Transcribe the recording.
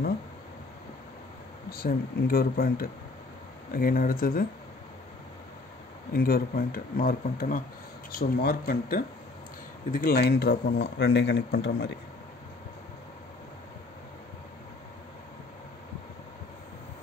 Same இங்கே ஒரு point, again அடுத்தது இங்கே ஒரு பாயிண்ட்டு மார்க் பண்ணிட்டேன்னா, ஸோ மார்க் பண்ணிட்டு இதுக்கு லைன் ட்ரா பண்ணலாம், ரெண்டையும் கனெக்ட் பண்ணுற மாதிரி.